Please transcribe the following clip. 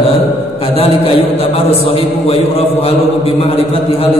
Kadzalika yu'tabaru sahibu wa yu'rafu haluhu bi ma'rifati hali.